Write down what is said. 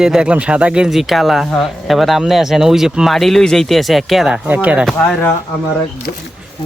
দেখলাম সাদা গেঞ্জি কালা, এবার আমনে আছেন ওই যে মাড়ি লই যাইতে আছে কেরা কেরা ভাইরা আমার এক।